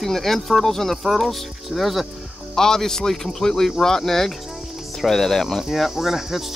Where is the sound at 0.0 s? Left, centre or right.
Centre.